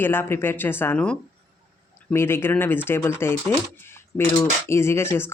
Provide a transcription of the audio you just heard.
ఎలా ప్రిపేర్ చేశాను. మీ దగ్గర ఉన్న వెజిటేబుల్తో అయితే మీరు ఈజీగా చేసుకో.